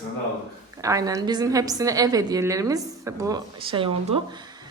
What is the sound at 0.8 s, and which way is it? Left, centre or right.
A woman's voice, centre.